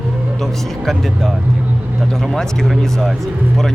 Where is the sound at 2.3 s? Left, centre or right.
Centre.